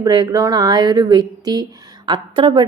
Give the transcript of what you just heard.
Break down ആയൊരു വ്യക്തി അത്ര.